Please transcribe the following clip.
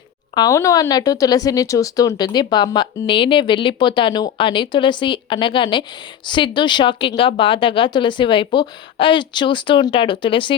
అవును అన్నట్టు తులసిని చూస్తూ ఉంటుంది బామ్మ. నేనే వెళ్ళిపోతాను అని తులసి అనగానే సిద్ధు షాకింగ్గా బాధగా తులసి వైపు చూస్తూ ఉంటాడు. తులసి.